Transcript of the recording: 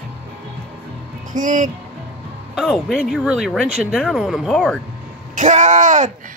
Oh, man, you're really wrenching down on them hard. God!